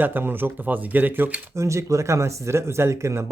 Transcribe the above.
Zaten bunu çok da fazla gerek yok. Öncelikli olarak hemen sizlere özelliklerinden